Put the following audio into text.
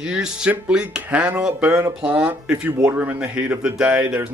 You simply cannot burn a plant if you water them in the heat of the day. There's